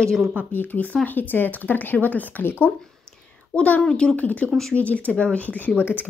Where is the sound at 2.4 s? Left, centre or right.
Left.